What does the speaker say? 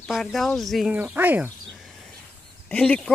Pardalzinho. Aí, ó. Ele